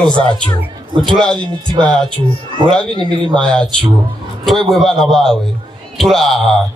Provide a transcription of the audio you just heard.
Zacu, uturabe imitima yacu, urabe n'imirima yacu, twebwe bana bawe turaha.